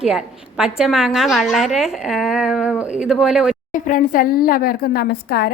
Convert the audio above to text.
പച്ചമാങ്ങ വളരെ ഇതുപോലെ. ഫ്രണ്ട്സ്, എല്ലാവർക്കും നമസ്കാരം.